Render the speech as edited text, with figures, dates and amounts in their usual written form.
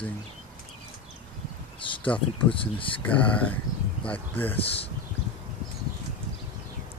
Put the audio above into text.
Stuff he puts in the sky like this.